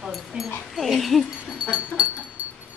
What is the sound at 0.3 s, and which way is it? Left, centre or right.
Speech, centre.